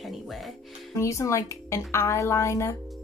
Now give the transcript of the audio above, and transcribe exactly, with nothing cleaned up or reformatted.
Anyway, I'm using like an eyeliner.